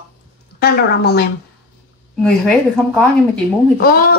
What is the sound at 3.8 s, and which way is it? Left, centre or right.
Speech, left.